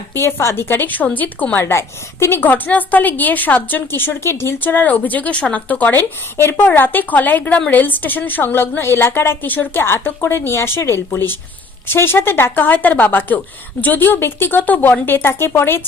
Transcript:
RPF আধিকারিক সঞ্জিত কুমার রায়। তিনি ঘটনাস্থলে গিয়ে 7 জন কিশোরকে ঢিল ছোড়ার অভিযোগে শনাক্ত করেন। এরপর রাতে খলাইগ্রাম রেল স্টেশন সংলগ্ন এলাকার এক কিশোরকে আটক করে নিয়ে আসে রেল পুলিশ। সেই সাথে ডাকা হয় তার বাবাকেও। যদিও ব্যক্তিগত বন্ডে তাকে পরে